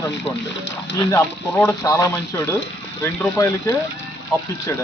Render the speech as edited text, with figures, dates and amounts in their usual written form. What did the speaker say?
అనుకోండి, ఈ కుర్రోడు చాలా మంచోడు, 2 రూపాయలకే అప్పు ఇచ్చాడు.